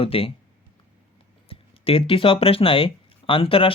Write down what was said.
होते. 33वा प्रश्न आहे, आंतरराष्ट्रीय.